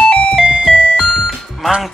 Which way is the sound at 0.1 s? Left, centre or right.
Left.